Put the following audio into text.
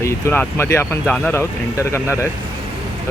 इथून आतमध्ये आपण जाणार आहोत, एंटर करणार आहेत.